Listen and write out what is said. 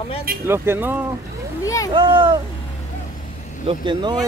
Los que no. Bien. Los que no.